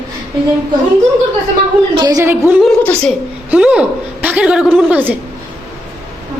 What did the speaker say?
গুনগুন করতেছে মা, শুনেন। কে জানে গুনগুন করতেছে। হুনো, পাখির ঘরে গুনগুন করতেছে।